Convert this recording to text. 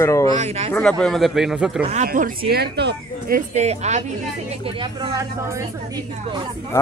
Pero la podemos despedir nosotros. Ah, por cierto, Abby dice que quería probar todo eso típico.